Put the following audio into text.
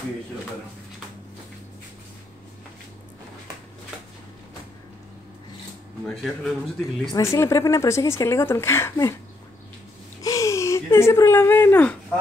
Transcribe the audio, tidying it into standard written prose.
Έχει εδώ πέρα. Εντάξει, έχω νομίζω τη γλίστρα. Βασίλη, πρέπει να προσέχεις και λίγο τον κάμερα. Δεν σε προλαβαίνω.